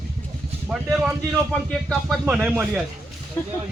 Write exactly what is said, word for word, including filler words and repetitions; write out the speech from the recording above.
Birthday રામજીનો પણ cake કાપવા જ મને મળી આજ.